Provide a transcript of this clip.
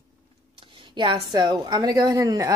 Yeah, so I'm going to go ahead and